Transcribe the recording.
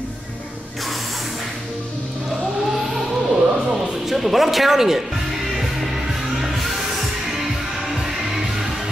Oh, that was almost a triple, but I'm counting it.